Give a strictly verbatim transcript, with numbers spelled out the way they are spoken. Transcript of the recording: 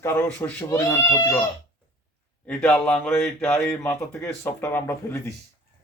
কারো শস্য পরিমাণ ক্ষতি করা, এটা আল্লাহ আমরা এইটা এই মাথা থেকে সবটা আমরা ফেলে দিছি।